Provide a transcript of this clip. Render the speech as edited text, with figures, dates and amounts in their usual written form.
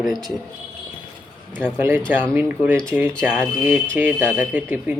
করেছে। সকালে চাউমিন করেছে, চা দিয়েছে, দাদাকে টিফিন।